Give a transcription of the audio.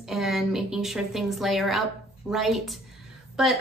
And making sure things layer up right. But